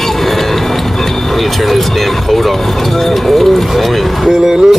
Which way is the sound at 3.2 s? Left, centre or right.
Centre.